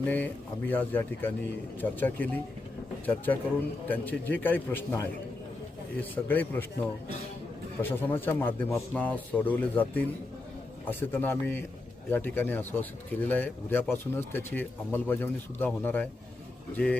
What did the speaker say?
आम्ही आज या ठिकाणी चर्चा केली. चर्चा करून त्यांचे जे काही प्रश्न आहेत, हे सगळे प्रश्न प्रशासनाच्या माध्यमातून सोडवले जातील असे त्यांना आम्ही या ठिकाणी आश्वासित केलेलं आहे. उद्यापासूनच त्याची अंमलबजावणीसुद्धा होणार आहे. जे.